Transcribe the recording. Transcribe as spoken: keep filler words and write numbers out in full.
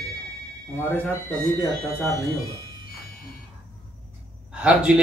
हमारे साथ कभी भी अत्याचार नहीं होगा। हर जिले।